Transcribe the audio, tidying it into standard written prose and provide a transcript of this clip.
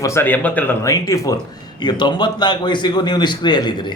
ಸಾರಿ, 82 ಅಲ್ಲ, 94. ಈಗ 94 ವಯಸ್ಸಿಗೂ ನೀವು ನಿಷ್ಕ್ರಿಯಲ್ಲಿದ್ದೀರಿ.